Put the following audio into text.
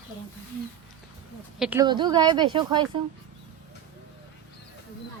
એટલું બધું ગાય ભેંસો ખાઈશું.